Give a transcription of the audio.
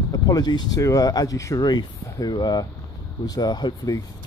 Apologies to Aji Sharif, who was hopefully